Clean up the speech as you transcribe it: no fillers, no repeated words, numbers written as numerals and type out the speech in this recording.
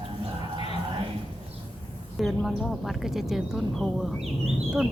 เดินมารอบวัดก็จะเจอต้นโพ ต้น